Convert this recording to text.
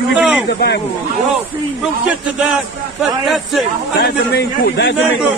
We believe the Bible? Well, we'll get to that, but that's it. That's the main quote. That's the main.